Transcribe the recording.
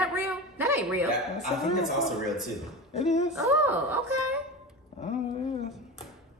Real? That ain't real. I think that's also real too. It is. Oh, okay. Oh, it is.